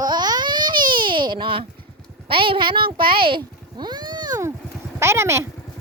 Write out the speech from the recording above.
ยเนาะ ไปพาน้องไป ไปได้ไหม